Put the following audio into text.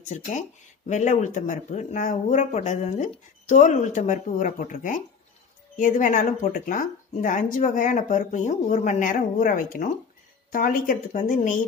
வச்சுருக்கேன். வெள்ளை உளுத்தம் பருப்பு நான் ஊற போட்டது வந்து தோல் உளுத்தம் பருப்பு ஊற போட்டிருக்கேன். எது வேணாலும் போட்டுக்கலாம். இந்த 5 வகையான பருப்பையும் 1 மணி நேரம் ஊற வைக்கணும். தாளிக்கிறதுக்கு வந்து நெய்.